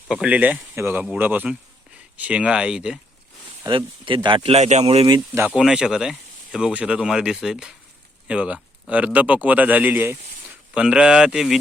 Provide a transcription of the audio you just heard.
पकडलेले आहे. हे बघा, बुडापासून शेंगा आहे इथे. आता ते दाटलं आहे, त्यामुळे मी दाखवू नाही शकत आहे. हे बघू शकता, तुम्हाला दिसेल. हे बघा, अर्धपक्वता झालेली आहे. 15 ते 20.